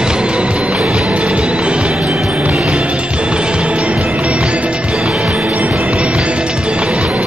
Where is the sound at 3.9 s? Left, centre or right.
Centre.